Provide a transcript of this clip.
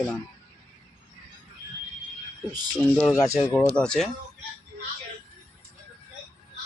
খুব সুন্দর গাছের গ্রোথ আছে।